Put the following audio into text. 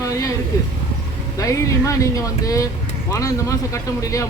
இருக்குது. தைரியமாக நீங்கள் வந்து பணம் இந்த மாதம் கட்ட முடியலையா?